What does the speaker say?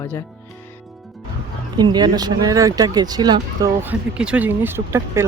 যায়। ইন্ডিয়ান ওশানের একটা গেছিলাম, তো ওখানে কিছু জিনিস টুকটাক পেলাম।